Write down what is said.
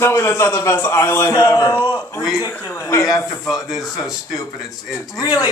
Tell me that's not the best eyeliner ever. So ridiculous. We have to. This is so stupid. It's really.